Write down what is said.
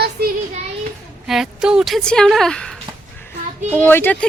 এত উঠেছি আমরা, ওইটা থেকে।